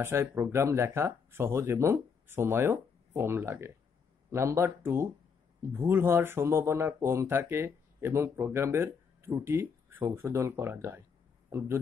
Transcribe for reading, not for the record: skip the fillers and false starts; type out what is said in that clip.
ভাষায় প্রোগ্রাম লেখা সহজ এবং সময়ও কম লাগে। নাম্বার 2, ভুল হওয়ার সম্ভাবনা কম থাকে এবং প্রোগ্রামের ত্রুটি সংশোধন করা যায়। যদি